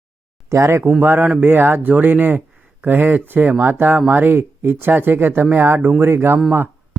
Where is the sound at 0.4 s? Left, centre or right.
Right.